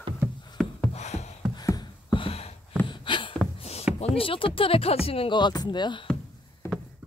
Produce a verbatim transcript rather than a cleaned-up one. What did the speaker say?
언니 쇼트트랙 하시는 것 같은데요?